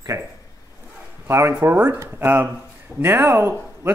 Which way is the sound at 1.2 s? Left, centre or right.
Right.